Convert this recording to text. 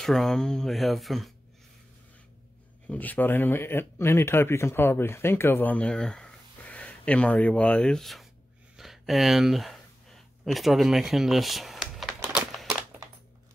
From. They have from just about any type you can probably think of on there, MRE wise. And they started making this.